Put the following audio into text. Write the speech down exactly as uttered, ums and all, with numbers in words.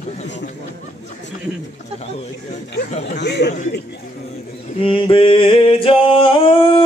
बेजा।